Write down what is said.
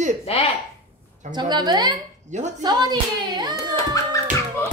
네. 정답은 여진. 서원이.